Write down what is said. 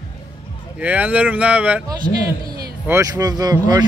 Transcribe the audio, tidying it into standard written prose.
Yeğenlerim ne haber? Hoş geldiniz. Hoş bulduk, hoş.